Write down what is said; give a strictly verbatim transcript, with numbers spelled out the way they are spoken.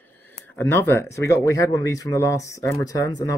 Another, so we got we had one of these from the last um, returns. Another.